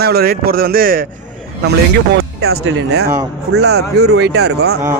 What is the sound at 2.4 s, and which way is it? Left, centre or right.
A man's voice, right.